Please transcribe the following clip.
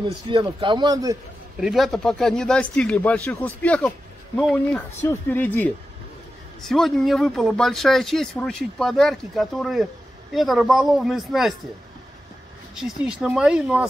Из членов команды. Ребята пока не достигли больших успехов, но у них все впереди. Сегодня мне выпала большая честь вручить подарки, которые... Это рыболовные снасти. Частично мои, но